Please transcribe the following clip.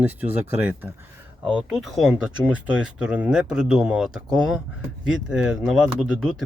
Повністю закрита. А отут Honda чомусь з тої сторони не придумала такого. На вас буде дути.